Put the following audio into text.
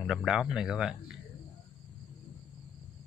Đom đóm này các bạn.